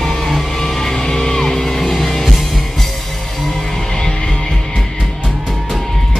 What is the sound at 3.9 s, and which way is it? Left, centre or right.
Music, centre.